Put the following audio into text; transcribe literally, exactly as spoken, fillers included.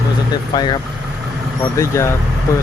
ดูสเต็ปไฟครับ ก่อนที่จะเปิด